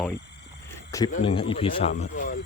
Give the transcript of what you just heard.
อีก คลิปหนึ่งฮะ EP 3ฮะ